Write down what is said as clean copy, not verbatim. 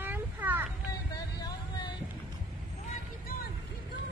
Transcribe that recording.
Grandpa. All the way, buddy, all the way. Come on, keep going, keep going.